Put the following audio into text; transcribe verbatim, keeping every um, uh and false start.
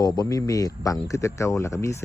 บ่มีเมฆบังคือแต่เก่าแล้วก็มี